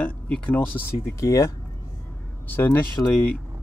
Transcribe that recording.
You can also see the gear. So initially